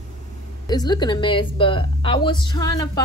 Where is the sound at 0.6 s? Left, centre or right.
Centre.